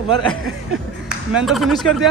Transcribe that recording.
मैंने तो फिनिश कर दिया।